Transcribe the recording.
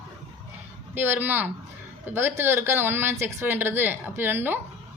இப்படி வருமா? இப்போ வகுத்தில் இருக்க அந்த one minus X ஒய்ன்றது, அப்படி ரெண்டும்.